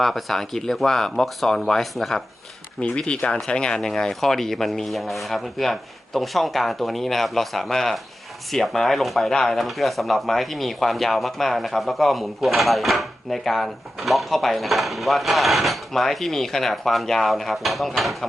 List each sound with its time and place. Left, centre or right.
0.0 s speech: centre
2.8 s speech: left; by 18.3 s centre